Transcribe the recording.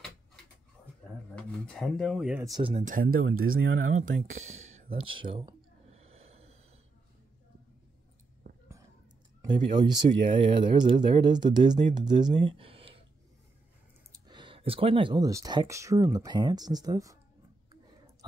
Look at that, man. Nintendo? Yeah, it says Nintendo and Disney on it. I don't think that show. Maybe, oh, you see, yeah, there's it. There it is, the Disney. It's quite nice. Oh, there's texture in the pants and stuff.